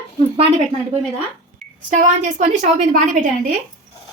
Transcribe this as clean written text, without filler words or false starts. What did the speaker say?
బాండి పెట్టినానండి పొయ్యి మీద. స్టవ్ ఆన్ చేసుకొని స్టవ్ మీద బాండి పెట్టానండి.